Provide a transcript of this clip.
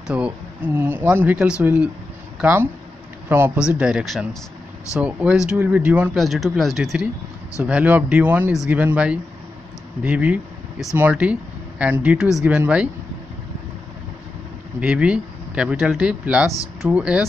So one vehicles will come from opposite directions. So OSD will be D1 plus D2 plus D3. So value of D1 is given by VB small t and D2 is given by VB capital T plus 2S.